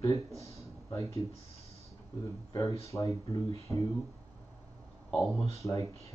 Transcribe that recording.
Bit like it's with a very slight blue hue, almost like